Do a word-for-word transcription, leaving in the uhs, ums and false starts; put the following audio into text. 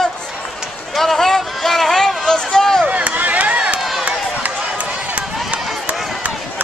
Gotta have it, gotta have it. Let's go.